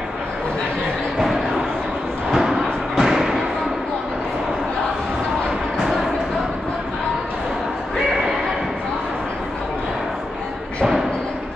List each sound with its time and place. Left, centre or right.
2.3 s thump: centre